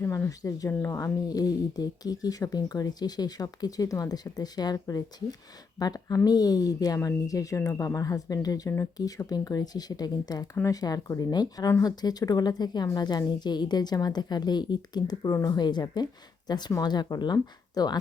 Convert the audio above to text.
মানুষদের জন্য আমি এই ঈদে কি কি শপিং করেছি সেই সব কিছুই তোমাদের সাথে শেয়ার করেছি। বাট আমি এই ঈদে আমার নিজের জন্য বা আমার হাজব্যান্ডের জন্য কি শপিং করেছি সেটা কিন্তু এখনও শেয়ার করি নাই। কারণ হচ্ছে ছোটোবেলা থেকে আমরা জানি যে ঈদের জামা দেখালে ঈদ কিন্তু পুরনো হয়ে যাবে। জাস্ট মজা করলাম। তো।